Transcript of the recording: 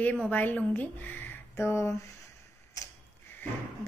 ये मोबाइल लूँगी। तो।